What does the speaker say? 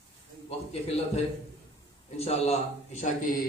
वक्त की किल्लत है, इंशाअल्लाह ईशा की।